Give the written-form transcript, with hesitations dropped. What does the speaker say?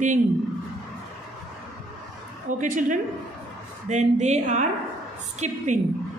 Okay children, then they are skipping.